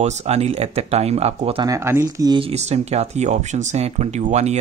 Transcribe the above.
Was Anil at the time? आपको बताना है अनिल की एज इस टाइम क्या थी। ऑप्शंस हैं 21 ईयर,